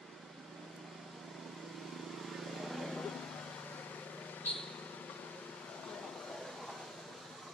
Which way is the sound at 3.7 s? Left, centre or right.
Left.